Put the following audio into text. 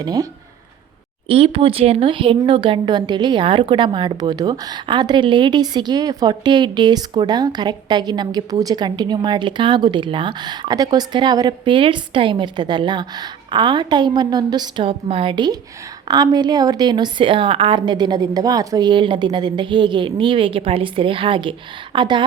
ಈ ಪೂಜೆಯನ್ನು ಹೆಣ್ಣು ಗಂಡು ಅಂತೇಳಿ ಯಾರು ಕೂಡ ಮಾಡ್ಬೋದು. ಆದರೆ ಲೇಡೀಸಿಗೆ 48 ಡೇಸ್ ಕೂಡ ಕರೆಕ್ಟಾಗಿ ನಮಗೆ ಪೂಜೆ ಕಂಟಿನ್ಯೂ ಮಾಡಲಿಕ್ಕೆ ಆಗೋದಿಲ್ಲ. ಅದಕ್ಕೋಸ್ಕರ ಅವರ ಪೀರಿಯಡ್ಸ್ ಟೈಮ್ ಇರ್ತದಲ್ಲ, ಆ ಟೈಮನ್ನೊಂದು ಸ್ಟಾಪ್ ಮಾಡಿ ಆಮೇಲೆ ಅವ್ರದ್ದೇನು 6ನೇ ದಿನದಿಂದವ ಅಥವಾ 7ನೇ ದಿನದಿಂದ ಹೇಗೆ ನೀವು ಹೇಗೆ ಪಾಲಿಸ್ತೀರಿ ಹಾಗೆ.